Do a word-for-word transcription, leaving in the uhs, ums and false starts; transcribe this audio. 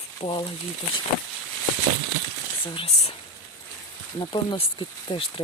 Впала віточка. Зараз. Напевно, теж треба.